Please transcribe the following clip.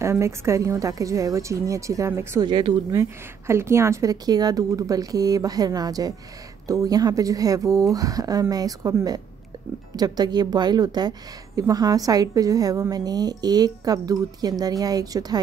Mix कर रही हूँ ताकि जो है वो चीनी अच्छी तरह मिक्स हो जाए दूध में। हल्की आंच पे रखिएगा, दूध उबल के बाहर ना आ जाए। तो यहाँ पे जो है वो मैं इसको जब तक ये बॉयल होता है वहाँ साइड पे जो है वो मैंने 1 कप दूध के अंदर या 1/4।